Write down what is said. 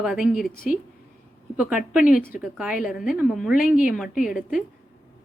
வதங்கிடுச்சு. இப்போ கட் பண்ணி வச்சுருக்க காயிலிருந்து நம்ம முள்ளங்கியை மட்டும் எடுத்து.